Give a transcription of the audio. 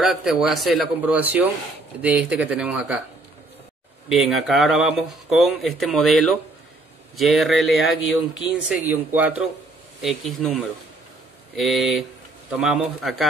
Ahora te voy a hacer la comprobación de este que tenemos acá. Bien, acá ahora vamos con este modelo YRLA-15-4X número. Tomamos acá.